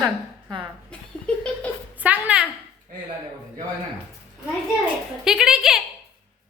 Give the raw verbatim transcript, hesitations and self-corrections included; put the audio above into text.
सांग. हा, सांग ना. ए लाल्या, जेवायला नाही ना? नाही जेवायचं. इकडे की.